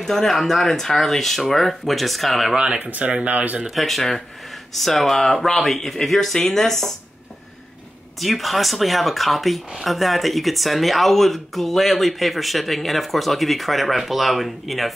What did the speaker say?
Done it, I'm not entirely sure, which is kind of ironic considering Maui's in the picture. So, Robbie, if you're seeing this, do you possibly have a copy of that that you could send me? I would gladly pay for shipping, and of course I'll give you credit right below, and you know,